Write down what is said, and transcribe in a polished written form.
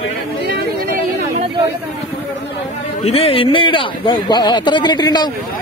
ഇത് ഇന്ന് ഇടാ എത്ര കിലോ ഇട്ടിട്ടുണ്ടാവും?